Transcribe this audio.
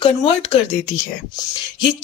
Convert कर देती है। ये।